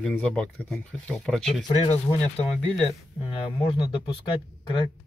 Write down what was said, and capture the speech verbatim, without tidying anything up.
Бензобак ты там хотел прочесть. При разгоне автомобиля э, можно допускать.